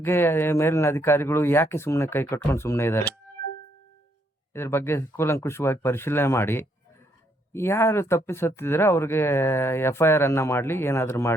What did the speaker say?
ಮೇಲಿನ ಅಧಿಕಾರಿಗಳು ಯಾಕೆ ಸುಮ್ಮನೆ ಕೈ ಕಟ್ಕೊಂಡು ಸುಮ್ಮನೆ ಇದ್ದಾರೆ? ಇದ್ರ ಬಗ್ಗೆ ಕೂಲಂಕುಷವಾಗಿ ಪರಿಶೀಲನೆ ಮಾಡಿ, ಯಾರು ತಪ್ಪಿತಸ್ಥರಿದ್ದಾರೆ ಅವ್ರಿಗೆ FIR ಅನ್ನು ಮಾಡಲಿ, ಏನಾದರೂ ಮಾಡಲಿ.